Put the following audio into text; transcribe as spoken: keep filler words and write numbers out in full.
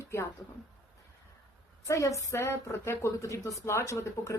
П'ятого. Це я все про те, коли потрібно сплачувати по кредиту.